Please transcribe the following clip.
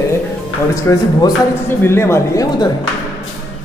और इसकी वजह से बहुत सारी चीज़ें मिलने वाली है उधर।